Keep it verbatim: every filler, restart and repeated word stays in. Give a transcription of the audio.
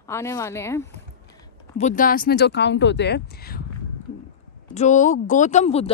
आने वाले हैं बुद्धास में जो काउंट होते हैं, जो गौतम बुद्धा।